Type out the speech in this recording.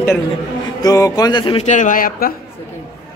Interview. तो कौन सा सेमेस्टर है भाई आपका?